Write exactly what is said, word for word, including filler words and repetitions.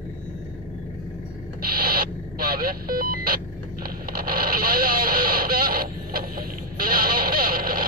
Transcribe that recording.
Abi. Tuna'yı aldığımızda beni anonslar mısın?